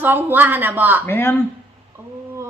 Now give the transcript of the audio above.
สองหัวหั่นน่ะบ่ แม่น โอ้